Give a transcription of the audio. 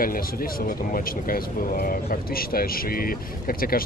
Судейство в этом матче наконец было. Как ты считаешь и как тебе кажется,